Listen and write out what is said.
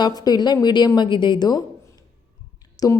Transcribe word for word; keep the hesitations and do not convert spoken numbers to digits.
Soft ಇಲ್ಲ, medium ಆಗಿದೆ ಇದು. ತುಂಬ.